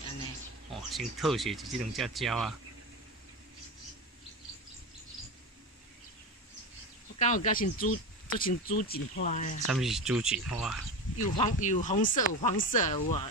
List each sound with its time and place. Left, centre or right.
0.7 s speech: centre
7.2 s speech: left
9.7 s speech: centre
11.3 s speech: centre